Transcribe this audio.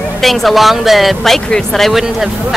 Things along the bike routes that I wouldn't have